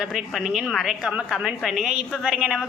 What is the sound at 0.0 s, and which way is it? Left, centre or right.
A woman's voice, centre.